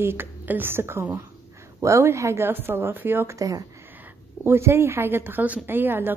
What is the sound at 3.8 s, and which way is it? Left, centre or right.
A woman's voice, right.